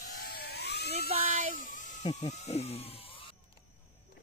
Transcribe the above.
Revive.